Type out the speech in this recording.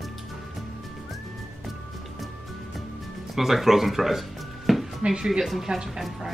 Smells like frozen fries. Make sure you get some ketchup and fries.